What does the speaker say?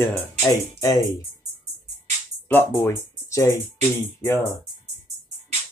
Yeah, A, A. BlocBoy JB, yeah.